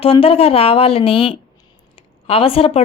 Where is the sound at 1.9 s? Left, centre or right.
Left.